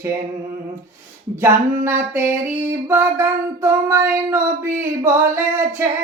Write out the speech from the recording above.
জান্নাতেরই বাগান তোমায় নবী বলেছেন।